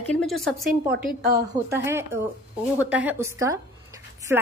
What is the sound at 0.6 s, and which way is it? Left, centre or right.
Speech, right.